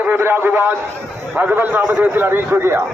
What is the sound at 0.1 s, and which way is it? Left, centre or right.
A man's voice, right.